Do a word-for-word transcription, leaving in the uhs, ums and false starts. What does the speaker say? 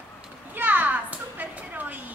Ja, superheroi!